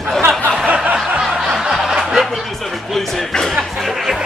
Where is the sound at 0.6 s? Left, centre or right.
Right.